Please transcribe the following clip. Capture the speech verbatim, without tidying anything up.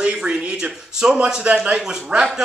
Slavery in Egypt. So much of that night was wrapped up.